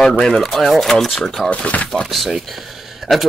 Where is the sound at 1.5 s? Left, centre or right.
Left.